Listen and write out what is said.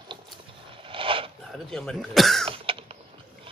સારું છે અમારે ઘરે.